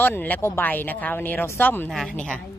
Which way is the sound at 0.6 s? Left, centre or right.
Left.